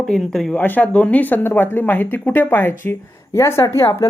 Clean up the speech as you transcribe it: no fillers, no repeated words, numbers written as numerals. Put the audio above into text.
Interview अशा दोन्ही संदर्भातली माहिती कुठे पाहायची, यासाठी आपल्याला.